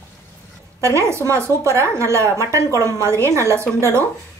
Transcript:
பாருங்க, சும்மா சூப்பராக நல்லா மட்டன் குழம்பு மாதிரியே நல்லா சுண்டலும்.